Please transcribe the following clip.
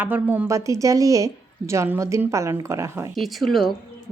আবার মোমবাতি জ্বালিয়ে জন্মদিন পালন করা হয়। কিছু লোক।